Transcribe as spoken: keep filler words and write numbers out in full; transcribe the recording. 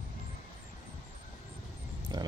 And